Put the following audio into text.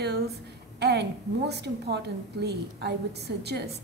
And most importantly, I would suggest